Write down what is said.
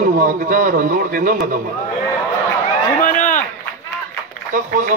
واکدار نور دې نه منم. ومنه. ته خو.